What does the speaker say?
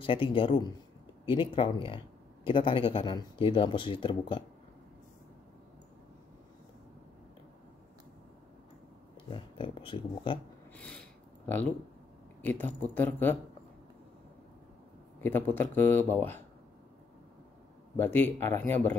Setting jarum. Ini crownnya kita tarik ke kanan, jadi dalam posisi terbuka. Nah, kita posisi terbuka. Lalu kita putar ke bawah. Berarti arahnya.